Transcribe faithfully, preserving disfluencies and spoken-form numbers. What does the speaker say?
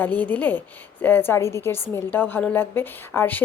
জ্বালিয়ে দিলে চারিদিকের স্মেলটাও ভালো লাগবে। আর সে।